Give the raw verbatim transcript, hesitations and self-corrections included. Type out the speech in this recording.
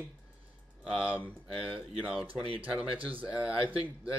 Um, and, you know, twenty-eight title matches. Uh, I think.